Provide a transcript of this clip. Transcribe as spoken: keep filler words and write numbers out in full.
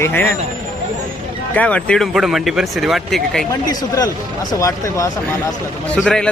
आहे ना? काय वाटतं, इकडून पुढे मंडी परिस्थिती वाटते का काही? मंडी सुधरल असं वाटतंय बा, असा माल असला तर मंडी. सुधारायला.